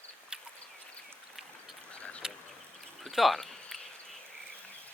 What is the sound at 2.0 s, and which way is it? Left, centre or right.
Duck, left.